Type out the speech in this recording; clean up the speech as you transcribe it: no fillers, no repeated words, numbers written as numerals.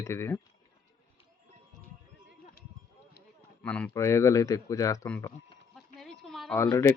ఇది మనం ప్రయోగాలు అయితే ఎక్కువ చేస్తుంటాం. ఆల్రెడీ.